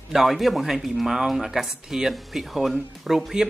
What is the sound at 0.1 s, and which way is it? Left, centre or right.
Speech, centre.